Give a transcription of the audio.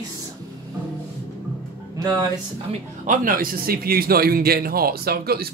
No, I mean, I've noticed the CPU's not even getting hot, so I've got this